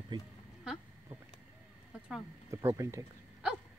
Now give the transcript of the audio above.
Huh? Propane. What's wrong? The propane tanks. Oh.